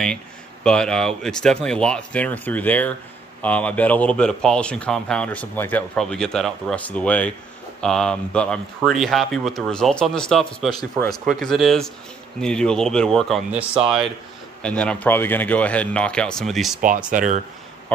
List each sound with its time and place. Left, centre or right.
0.7 s speech: centre
17.1 s speech: right